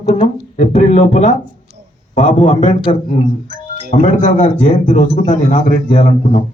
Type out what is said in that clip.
అనుకున్నాం. ఏప్రిల్ లోపల బాబు అంబేద్కర్ గారి జయంతి రోజుకు దాన్ని ఇనాగ్రేట్ చేయాలనుకున్నాం.